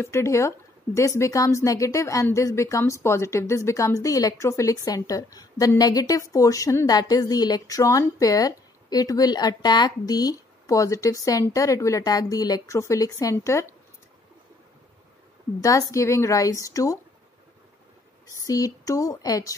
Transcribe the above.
Shifted here. This becomes negative and this becomes positive. This becomes the electrophilic center. The negative portion, that is the electron pair, it will attack the positive center. It will attack the electrophilic center, thus giving rise to C2H.